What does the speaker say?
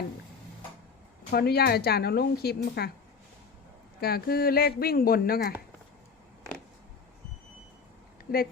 ขออนุญาตอาจารย์เอาลงคลิปเนาะค่ะ ก็คือเลขวิ่งบนเนาะค่ะ เลข